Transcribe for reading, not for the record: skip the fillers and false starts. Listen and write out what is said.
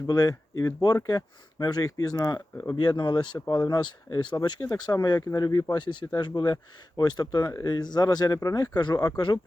Були і відборки, ми вже їх пізно об'єднували, сипали. У нас слабачки так само, як і на любій пасіці, теж були. Ось, тобто зараз я не про них кажу, а кажу.